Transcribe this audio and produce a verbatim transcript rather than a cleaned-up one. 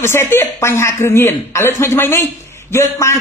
ពិសេសទៀតបញ្ហាគ្រឿងញៀន ឥឡូវថ្មីថ្មីនេះយើងបាន។